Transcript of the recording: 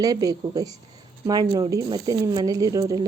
ಬೇಕು ಗೈಸ್, ಮಾಡಿ ನೋಡಿ. ಮತ್ತು ನಿಮ್ಮ ಮನೇಲಿರೋರೆಲ್ಲ.